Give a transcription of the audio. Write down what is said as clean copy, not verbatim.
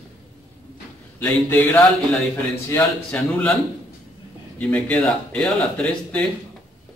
La integral y la diferencial se anulan y me queda e a la 3t.